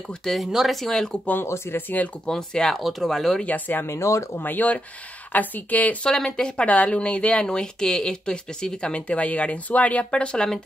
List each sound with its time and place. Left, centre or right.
0.2 s speech: centre
1.4 s speech: left
2.2 s speech: centre
2.8 s speech: centre
3.4 s speech: left
3.8 s speech: left
4.4 s speech: left
6.0 s speech: centre